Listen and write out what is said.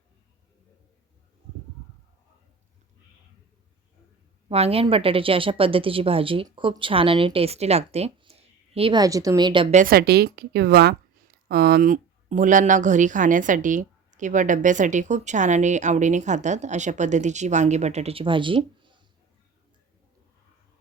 वांगी आणि बटाट्याची अशा पद्धतीची भाजी खूप छान आणि टेस्टी लागते. ही भाजी तुम्ही डब्यासाठी किंवा मुलांना घरी खाण्यासाठी किंवा डब्यासाठी खूप छान आणि आवडीने खातात अशा पद्धतीची वांगी बटाट्याची भाजी.